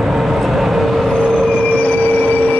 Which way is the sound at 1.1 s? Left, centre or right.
Left.